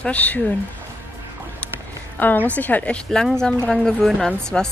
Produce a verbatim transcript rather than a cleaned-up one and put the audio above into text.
War schön. Aber man muss sich halt echt langsam dran gewöhnen ans Wasser.